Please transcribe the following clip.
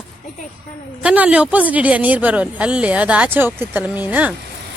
ತನ್ನ ಅಲ್ಲಿ ಆಪೋಸಿಟ್ ಹಿಡಿಯ ನೀರು ಬರುವಲ್ಲಿ, ಅಲ್ಲಿ ಅದು ಆಚೆ ಹೋಗ್ತಿತ್ತಲ್ಲ ಮೀನು.